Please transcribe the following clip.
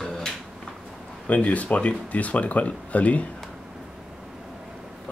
When do you spot it? Do you spot it quite early?